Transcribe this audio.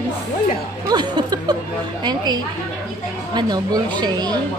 Wala. Ayan kay, ano, Bullshay.